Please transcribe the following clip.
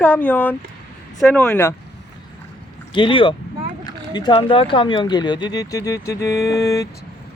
Kamyon. Sen oyna. Geliyor. Bir tane daha kamyon geliyor. Düdüt düdüt düdüt.